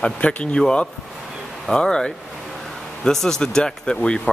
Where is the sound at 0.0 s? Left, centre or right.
Left.